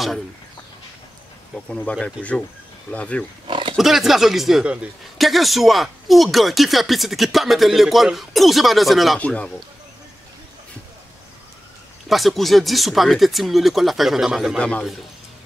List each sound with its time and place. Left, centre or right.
1.7 s speech: centre
3.4 s pig: right
3.7 s speech: centre
9.2 s speech: centre
12.1 s speech: centre